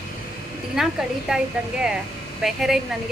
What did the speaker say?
ದಿನ ಕಳೀತಾ ಇದ್ದಂಗೆ ಬೆಹರೈನ್ ನನಗೆ.